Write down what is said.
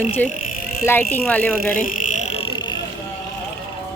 म्हणजे लाइटिंगवाले वगैरे.